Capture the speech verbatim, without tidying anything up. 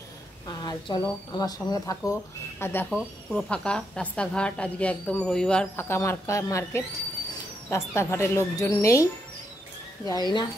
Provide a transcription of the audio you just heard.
আর চলো আমার সঙ্গে থাকো। আর দেখো পুরো ফাঁকা রাস্তাঘাট, আজকে একদম রবিবার, ফাঁকা মার্কা মার্কেট, রাস্তাঘাটে লোকজন নেই, যাই না।